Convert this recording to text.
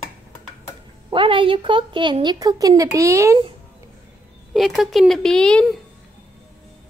What are you cooking? You cooking the bean? You cooking the bean?